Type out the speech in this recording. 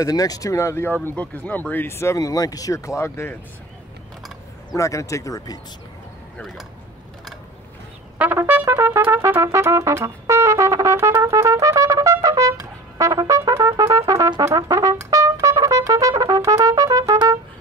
The next tune out of the Arvin book is number 87, the Lancashire Clog Dance. We're not going to take the repeats. Here we go.